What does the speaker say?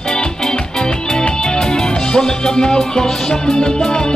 Ponekad na uho šapnem tako.